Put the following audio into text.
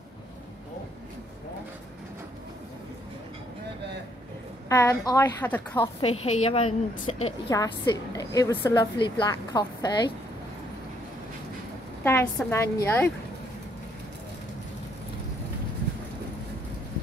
I had a coffee here and it was a lovely black coffee. There's the menu.